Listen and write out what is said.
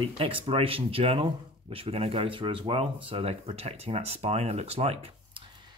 The Exploration Journal, which we're going to go through as well. So they're protecting that spine, it looks like.